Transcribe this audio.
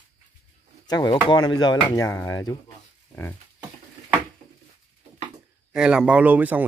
Chắc phải có con là bây giờ mới làm nhà hả chú? À. Hay làm bao lâu mới xong?